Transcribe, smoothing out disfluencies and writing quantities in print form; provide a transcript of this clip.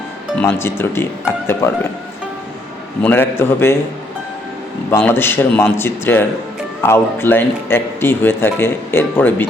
মানচিত্রটি আঁকতে পারবে। মনে রাখতে হবে, বাংলাদেশের মানচিত্রের আউটলাইন একটি হয়ে থাকে, এরপরে।